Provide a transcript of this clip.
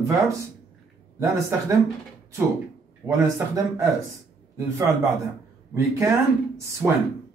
Verbs لا نستخدم to ولا نستخدم as للفعل بعدها. We can swim.